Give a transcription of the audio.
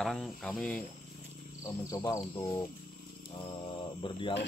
Sekarang kami mencoba untuk berdialog.